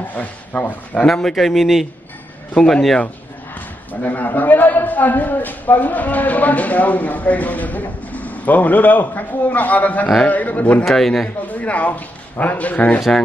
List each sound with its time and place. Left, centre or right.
0.1 s a man's voice: left
1.1 s speech: centre
2.5 s speech: centre
3.9 s a man's voice: left
10.9 s speech: centre
11.4 s a man's voice: left